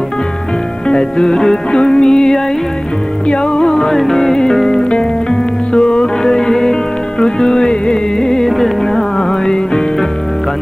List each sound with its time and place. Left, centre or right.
0.8 s music: centre